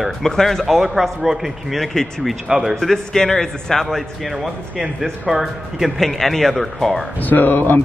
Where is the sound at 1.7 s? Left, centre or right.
Centre.